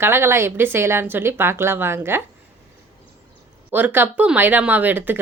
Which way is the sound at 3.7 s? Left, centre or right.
Centre.